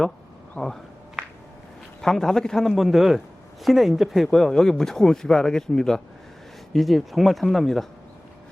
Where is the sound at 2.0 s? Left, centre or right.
Centre.